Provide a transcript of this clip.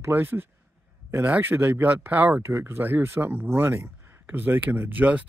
Places. And actually they've got power to it because I hear something running, because they can adjust.